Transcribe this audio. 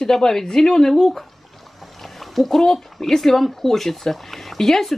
Добавить зеленый лук, укроп, если вам хочется. Я сюда